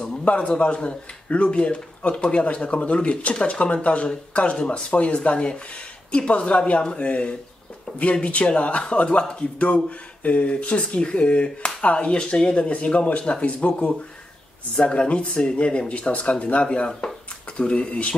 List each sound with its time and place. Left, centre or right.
0.2 s speech: left
4.6 s speech: left
4.9 s a man's voice: left
14.8 s a man's voice: left
16.6 s speech: left